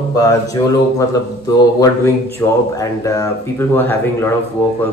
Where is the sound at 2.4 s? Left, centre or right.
Centre.